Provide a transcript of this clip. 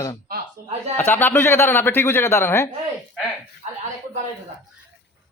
আচ্ছা, আপনি ওই জায়গায় দাঁড়ান, আপনি ঠিক ওই জায়গায় দাঁড়ান। হ্যাঁ। আর এক ফুট বাড়াই।